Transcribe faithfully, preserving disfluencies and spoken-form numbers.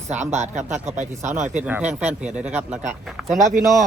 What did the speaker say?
สาม บาทครับทักเข้าไปที่สาวน้อยเพชรบันแพงแฟนเพจเลยนะครับแล้วก็สำหรับพี่น้อง